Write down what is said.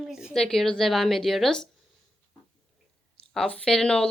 Döküyoruz, devam ediyoruz. Aferin oğlum.